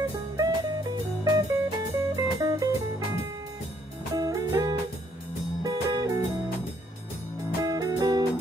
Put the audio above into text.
(no speech)